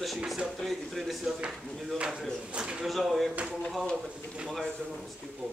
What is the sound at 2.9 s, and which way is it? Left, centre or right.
Speech, centre.